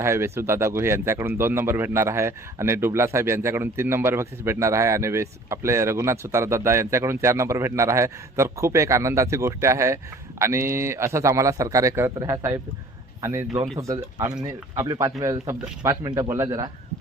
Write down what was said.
आहे. वेसू दादा गुहे यांच्याकडून 2 नंबर भेटणार आहे आणि डुबला साहेब यांच्याकडून 3 नंबर बक्षीस भेटणार आहे आणि आपले रघुनाथ सुतार दादा यांच्याकडून 4 नंबर भेटणार आहे. तर खूप एक आनंदाची गोष्ट आहे आणि असंच आम्हाला सरकार करत राहा साहेब. आणि दोन शब्द आम्ही आपले 5 शब्द, 5 मिनटं बोला जरा.